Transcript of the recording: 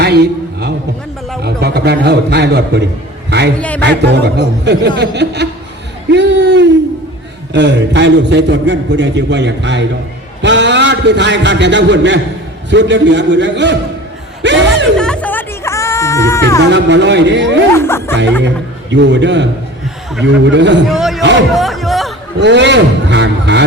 อีกเอา เงินบรรเลา เอาพอกำนันเฮาท้ายรถพอดีขายโตรถเฮา เออถ่ายรูปใส่ต้นเงินผู้ใดที่ว่าอยากถ่ายเนาะปาดคือถ่ายขาดแต่ทั้งหุ่นไหมสุดเหลืองเหลืองหมดแล้วเออ สวัสดีค่ะ สวัสดีค่ะ เป็นมารับมาลอยเด้ไปอยู่เด้ออยู่เด้อ อยู่อยู่ เอา อยู่อยู่ โอ้ทางขา